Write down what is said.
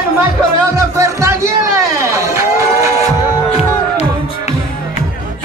My choreographer Daniele!